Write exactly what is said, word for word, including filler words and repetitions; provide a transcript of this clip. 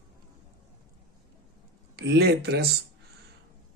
Letras.